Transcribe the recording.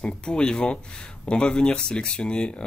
Donc pour Yvan, on va venir sélectionner